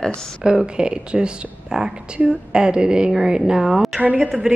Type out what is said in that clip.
Okay, just back to editing right now. Trying to get the video